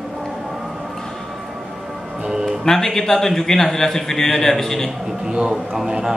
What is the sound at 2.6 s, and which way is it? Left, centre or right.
A man's voice, centre.